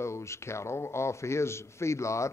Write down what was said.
Those cattle off his feedlot.